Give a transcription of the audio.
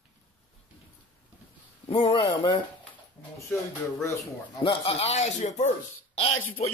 Move around, man. I'm going to show you the arrest warrant. Now, I asked you at first. I asked you for